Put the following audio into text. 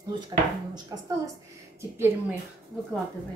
Лучка там немножко осталось. Теперь мы выкладываем.